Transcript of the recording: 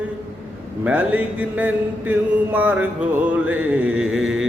Malignant tumour হলে।